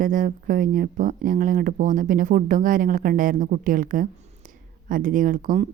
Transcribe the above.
കഴിഞ്ഞപ്പോൾ ഞങ്ങളിങ്ങോട്ട് പോന്നു. പിന്നെ ഫുഡും കാര്യങ്ങളൊക്കെ ഉണ്ടായിരുന്നു കുട്ടികൾക്ക്, അതിഥികൾക്കും.